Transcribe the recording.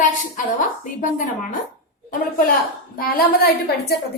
അഥവാ വിഭംഗനമാണ്. നമ്മളിപ്പോൾ നാലാമതായിട്ട് പഠിച്ച.